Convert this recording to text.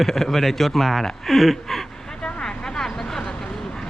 ไม่ได้จดมาน่ะ ก็จะหากระดาษมาจดแล้วก็รีบ